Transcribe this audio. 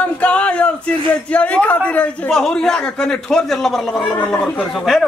हम कहाँ यौ सिरजै छियै, ई खातिर रहै छै। बहुरिया के कने ठोर जे लबर लबर लबर लबर कर छौ।